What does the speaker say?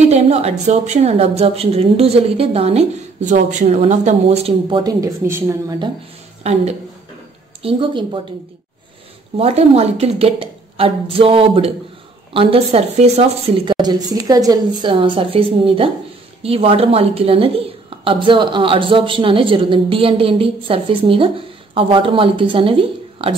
ఈ టైంలో adsorption and absorption రెండు జరిగితే దాన్నే sorption, one of the most important definition అనమాట. అండ్ ఇంకొక important thing, water molecule get adsorbed on the surface of silica gel. Silica gel surface మీద ఈ వాటర్ మాలిక్యూల్ అనేది అడ్సార్ప్షన్ అనేది జరుగుతుంది. డి అంటే ఏంటి? సర్ఫేస్ మీద ఆ వాటర్ మాలిక్యూల్స్ అనేవి.